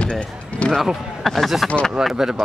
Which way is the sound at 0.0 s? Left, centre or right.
Left.